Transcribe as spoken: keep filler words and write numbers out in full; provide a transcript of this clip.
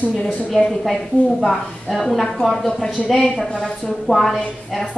Unione Sovietica e Cuba, eh, un accordo precedente attraverso il quale era stato